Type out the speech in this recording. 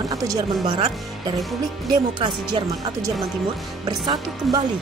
Atau Jerman Barat dan Republik Demokrasi Jerman atau Jerman Timur bersatu kembali.